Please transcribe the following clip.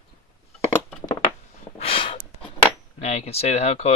Now you can see the Halcro